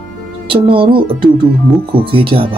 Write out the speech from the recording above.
ကျွန်တော်တို့အတူတူမိုးခိုခဲ့ကြပါ။